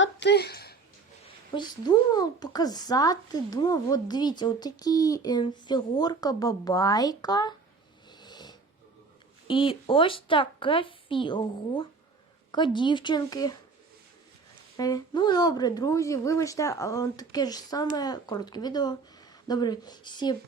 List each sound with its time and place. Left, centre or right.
0.0 s a sound: left
1.5 s speech: centre
8.2 s snoring: centre
9.5 s speech: centre
14.8 s speech: centre